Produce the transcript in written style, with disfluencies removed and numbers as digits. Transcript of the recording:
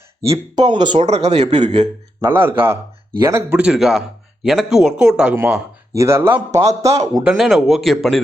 இப்போ அவங்க சொல்கிற கதை எப்படி இருக்குது, நல்லா இருக்கா, எனக்கு பிடிச்சிருக்கா, எனக்கு ஒர்க் அவுட் ஆகுமா, இதெல்லாம் பார்த்தா உடனே நான் ஓகே பண்ணி.